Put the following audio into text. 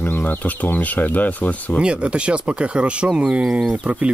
Именно то, что он мешает, да, я согласен с тобой. Нет, это сейчас пока хорошо, мы пропилили.